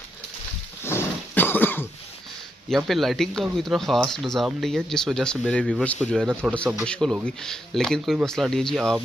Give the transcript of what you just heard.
यहाँ पे लाइटिंग का कोई इतना ख़ास निज़ाम नहीं है, जिस वजह से मेरे व्यूवर्स को जो है ना थोड़ा सा मुश्किल होगी, लेकिन कोई मसला नहीं है जी। आप।